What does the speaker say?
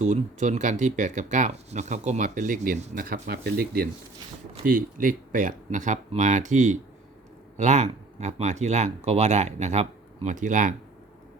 0ชนกันที่ 8 กับ 9 นะครับ ก็มาเป็นเลขเด่นนะครับ มาเป็นเลขเด่น ที่เลข 8 นะครับ มาที่ ล่างนะครับ มาที่ล่างก็ว่าได้นะครับ มาที่ล่าง